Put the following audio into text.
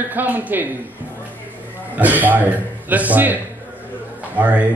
Commentating. That's fire. Let's see it. All right.